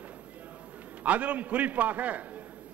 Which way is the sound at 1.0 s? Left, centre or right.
Right.